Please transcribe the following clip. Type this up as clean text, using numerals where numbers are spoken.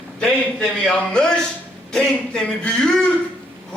Denklemi yanlış, denklemi büyük.